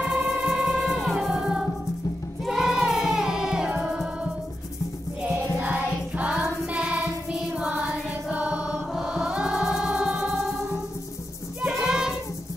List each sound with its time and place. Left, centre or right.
0.2 s music: right
0.5 s music: centre